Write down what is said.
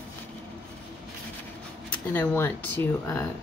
And I want to